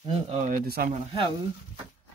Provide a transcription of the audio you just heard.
Ned, og det samme er der herude.